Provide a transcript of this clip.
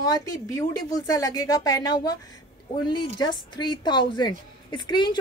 बहुत ही ब्यूटीफुल सा लगेगा पहना हुआ, only just 3000। Screen.